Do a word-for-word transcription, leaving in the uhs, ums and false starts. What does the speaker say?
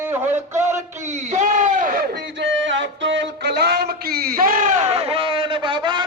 होळकर की, पीजे अब्दुल कलाम की, भगवान बाबा.